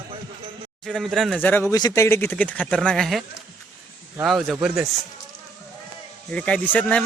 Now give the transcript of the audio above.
शकता मित्रांनो, नजारा बघू शकता इकडे किती किती खतरनाक आहे. वाव, जबरदस्त. इकडे काय दिसत नाही.